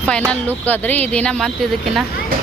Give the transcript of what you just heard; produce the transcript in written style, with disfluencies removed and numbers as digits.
Final look ಅದ್ರಿ. ಇದಿನ ಮತ್ತೆ ಇದಕ್ಕಿನ್ನ.